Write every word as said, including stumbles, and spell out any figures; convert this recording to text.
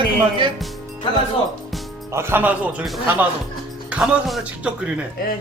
깔끔하게 감아서. 아, 가마솥. 저기 또 가마솥. 가마솥에 직접 끓이네. 예.